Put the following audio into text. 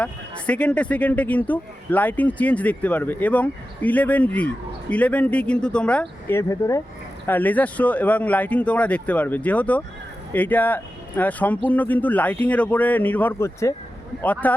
সেকেন্ডে সেকেন্ডে কিন্তু লাইটিং চেঞ্জ দেখতে পারবে এবং 11D কিন্তু তোমরা এর ভেতরে লেজার শো এবং লাইটিং তোমরা দেখতে পারবে। যেহেতু এইটা সম্পূর্ণ কিন্তু লাইটিংয়ের ওপরে নির্ভর করছে, অর্থাৎ।